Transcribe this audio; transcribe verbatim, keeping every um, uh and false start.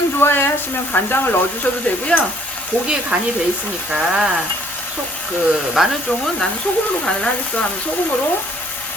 좋아해 하시면 간장을 넣어주셔도 되고요. 고기에 간이 돼 있으니까 소, 그 마늘종은 나는 소금으로 간을 하겠어 하면 소금으로.